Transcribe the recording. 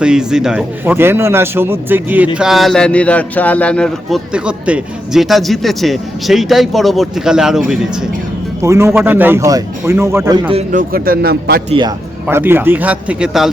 Easy নয়, কেননা সমুদ্রে গিয়ে trial and error, trial and error করতে করতে যেটা জিতেছে সেইটাই পরবর্তীকালে আরো বেড়েছে। তো ওই নৌকাটার নাম কি? এটাই হয়। ওই নৌকাটার ওই নাম? নৌকাটার নাম পাটিয়া। আপনি পাটিয়া। দীঘার থেকে তাল।